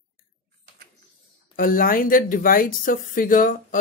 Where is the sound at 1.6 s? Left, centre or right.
Left.